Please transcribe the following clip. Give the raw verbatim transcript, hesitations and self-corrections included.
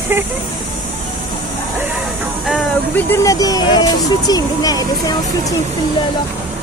آه، قبل درنا des shootings هنايا، des séances shooting في.